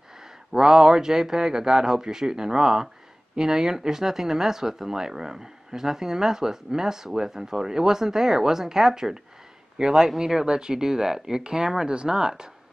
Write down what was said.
RAW or JPEG, I God hope you're shooting in RAW. You know, there's nothing to mess with in Lightroom. There's nothing to mess with in Photoshop. It wasn't there. It wasn't captured. Your light meter lets you do that. Your camera does not.